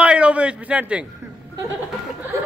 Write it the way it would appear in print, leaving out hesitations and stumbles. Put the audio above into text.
Quiet over there, he's presenting.